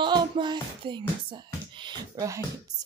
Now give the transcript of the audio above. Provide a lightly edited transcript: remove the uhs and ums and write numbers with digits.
All my things I write.